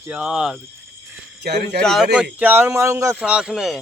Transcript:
चार। तुम चार को चार मारूंगा साथ में।